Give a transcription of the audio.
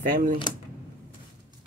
Family.